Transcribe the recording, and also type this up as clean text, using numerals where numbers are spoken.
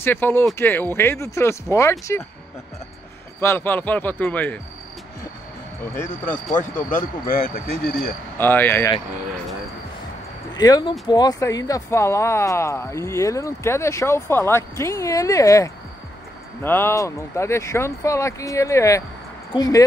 Você falou o quê? O rei do transporte? Fala, fala, fala pra turma aí. O rei do transporte dobrando coberta, quem diria? Ai, ai, ai. Eu não posso ainda falar, e ele não quer deixar eu falar quem ele é. Não, não tá deixando falar quem ele é. Com medo.